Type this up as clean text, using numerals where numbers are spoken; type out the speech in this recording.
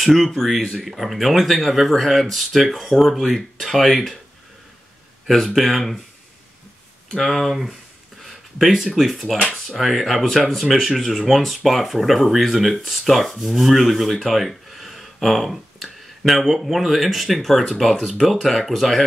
Super easy. I mean, the only thing I've ever had stick horribly tight has been basically flex. I was having some issues. There's one spot, for whatever reason, it stuck really, really tight. Now, one of the interesting parts about this BuildTak was I